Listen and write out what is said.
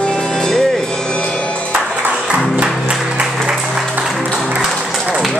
Hey. All right.